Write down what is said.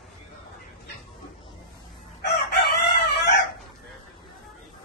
(no speech)